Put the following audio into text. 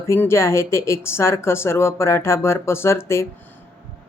Stuffing जे आहे ते एकसारखं सर्व पराठाभर पसरते.